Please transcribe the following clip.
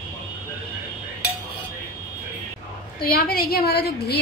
तो यहाँ पे देखिए हमारा जो घी